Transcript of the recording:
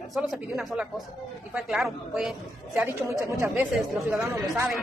Solo se pidió una sola cosa y fue claro, se ha dicho muchas, muchas veces, los ciudadanos lo saben.